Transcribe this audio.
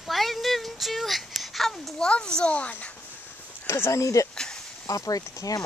Why didn't you have gloves on? Because I need to operate the camera.